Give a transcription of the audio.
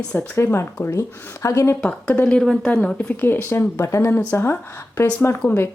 Subscribe ಮಾಡ್ಕೊಳ್ಳಿ. ಹಾಗೆಯೇ ಪಕ್ಕದಲ್ಲಿರುವಂಥ notification ಬಟನನ್ನು ಸಹ ಪ್ರೆಸ್ ಮಾಡ್ಕೊಬೇಕು.